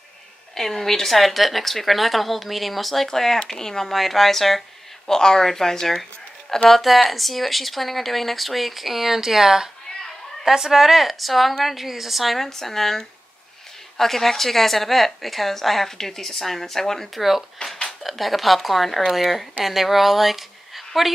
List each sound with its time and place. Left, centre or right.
0.6 s a woman's voice: centre
3.8 s speech: centre
5.1 s a woman's voice: centre
6.7 s a woman's voice: centre
12.4 s a woman's voice: centre
17.1 s a woman's voice: centre